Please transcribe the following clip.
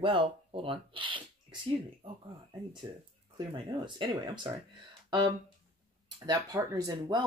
Well. Hold on. Excuse me. Oh God, I need to clear my nose. Anyway, I'm sorry. That partner's in well.